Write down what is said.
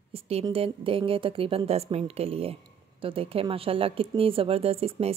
Steam देंगे तकरीबन 10 minute के लिए। तो देखें माशाल्लाह कितनी ज़बरदस्त इसमें।